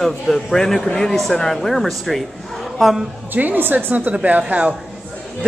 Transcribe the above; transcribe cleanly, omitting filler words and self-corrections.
Of the brand new community center on Larimer Street. Jamie said something about how